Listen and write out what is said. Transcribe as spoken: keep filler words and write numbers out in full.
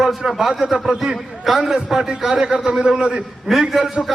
బాధ్యత ప్రతి కాంగ్రెస్ పార్టీ కార్యకర్త మీద ఉన్నది. మీకు తెలుసు.